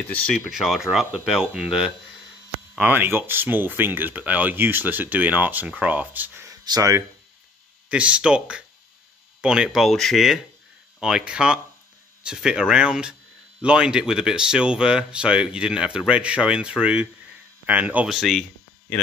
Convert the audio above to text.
The supercharger up, the belt and the... I've only got small fingers, but they are useless at doing arts and crafts. So this stock bonnet bulge here, I cut to fit around, lined it with a bit of silver so you didn't have the red showing through, and obviously,